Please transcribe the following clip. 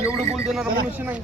एवढं बोल देणार मनुष्य नाही.